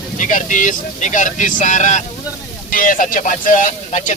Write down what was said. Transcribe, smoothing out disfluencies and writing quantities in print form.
31, 31, सारा 705, 700.